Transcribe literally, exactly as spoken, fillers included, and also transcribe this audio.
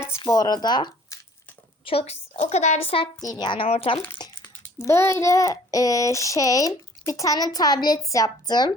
Bu arada. Çok o kadar da sert değil yani ortam. Böyle e, şey bir tane tablet yaptım.